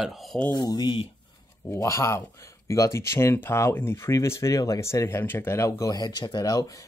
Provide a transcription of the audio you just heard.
Holy wow. We got the Chien-Pao in the previous video. Like I said, if you haven't checked that out, go ahead, check that out.